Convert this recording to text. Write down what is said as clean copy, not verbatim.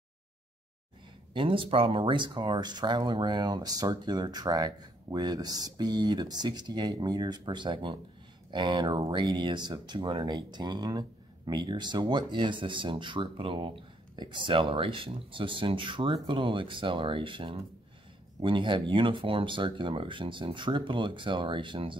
In this problem, a race car is traveling around a circular track with a speed of 68 meters per second and a radius of 218 meters. So what is the centripetal acceleration? So centripetal acceleration, when you have uniform circular motion, centripetal acceleration